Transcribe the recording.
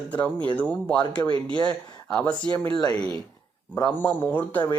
நட்சத்திரம் எதுவும் பார்க்க வேண்டிய அவசியமில்லை. பிரம்ம முகூர்த்த.